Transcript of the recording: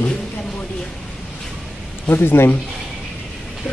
In Cambodia. What is name?